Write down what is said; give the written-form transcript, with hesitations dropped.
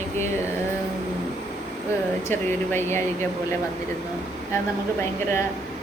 എനിക്ക് ചെറിയൊരു വയ്യാഴിക പോലെ വന്നിരുന്നു. അത് നമുക്ക് ഭയങ്കര.